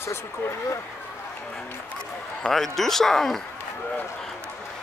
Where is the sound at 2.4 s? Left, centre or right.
Centre.